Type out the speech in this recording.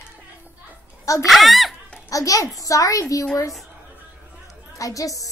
Again, sorry viewers. I just